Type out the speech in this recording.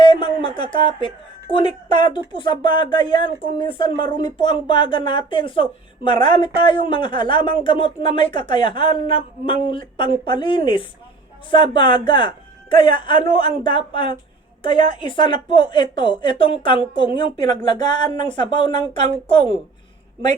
Plemang makakapit. Konektado po sa baga yan. Kung minsan marumi po ang baga natin. So, marami tayong mga halamang gamot na may kakayahan na pangpalinis sa baga. Kaya ano ang dapat, kaya isa na po ito, itong kangkong, yung pinaglagaan ng sabaw ng kangkong. May